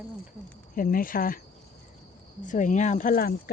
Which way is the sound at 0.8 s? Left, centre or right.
Left.